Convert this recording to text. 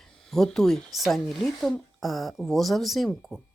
Готуй сані літом, а воза взимку.